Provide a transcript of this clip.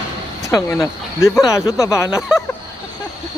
Tang ina. Di pa na-shoot na ba na?